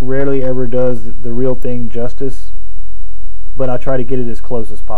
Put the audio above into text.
Rarely ever does the real thing justice, but I try to get it as close as possible.